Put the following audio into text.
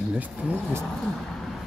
Este.